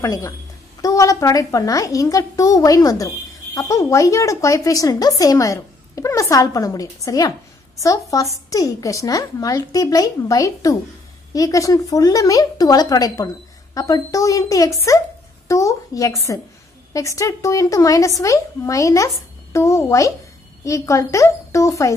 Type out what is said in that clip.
பண்ணிக்கலாம். 2ஆல ப்ராடக்ட் பண்ணா இங்க 2yன்னு வந்துடும். அப்போ ஒய்யோட கோஎஃபிஷியன்ட்டும் சேம் ஆயிரும். இப்போ நம்ம சால்வ் பண்ண முடியும், சரியா? ஸோ ஃபர்ஸ்ட் ஈக்குவேஷனை multiply by 2. Equation ஃபுல்லுமே 2ஆல ப்ராடக்ட் பண்ணணும். அப்போ 2 into x 2x, next 2 into minus y minus 2y equal to 2 5.